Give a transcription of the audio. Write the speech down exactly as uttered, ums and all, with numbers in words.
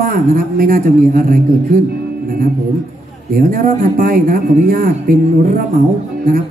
ว่านะครับไม่น่าจะมีอะไรเกิดขึ้นนะครับผมเดี๋ยวในรอบถัดไปนะครับขออนุญาตเป็นรอบเหมานะครับ